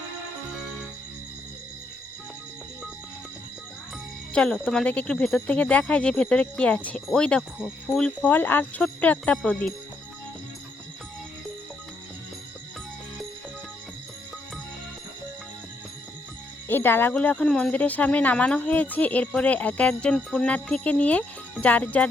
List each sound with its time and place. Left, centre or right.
4.3 s speech: centre
5.5 s speech: centre
8.3 s speech: left
16.6 s speech: left
17.2 s speech: centre